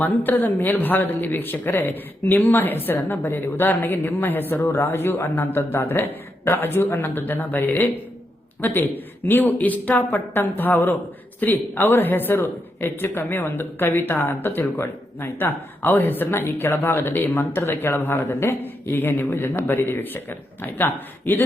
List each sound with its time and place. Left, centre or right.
0.0 s speech: left